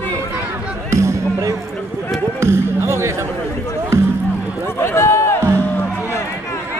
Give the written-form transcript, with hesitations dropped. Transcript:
Compré un. Vamos que.